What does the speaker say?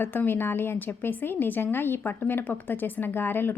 వినాలి అని చెప్పేసి నిజంగా ఈ పట్టు మినపప్పుతో చేసిన గారెలు.